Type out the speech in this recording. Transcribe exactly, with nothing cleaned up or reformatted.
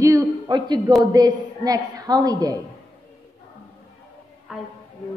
Do or to go this next holiday? I will.